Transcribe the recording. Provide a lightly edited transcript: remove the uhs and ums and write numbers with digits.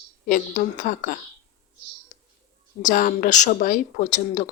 একদম ফাঁকা, যা আমরা সবাই পছন্দ।